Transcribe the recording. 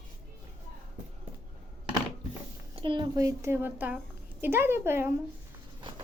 Потрібно вийти отак. І далі беремо.